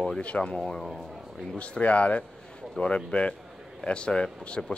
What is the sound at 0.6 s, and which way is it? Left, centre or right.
Speech, centre.